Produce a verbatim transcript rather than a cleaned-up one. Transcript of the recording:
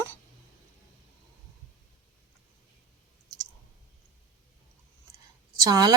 చాలా.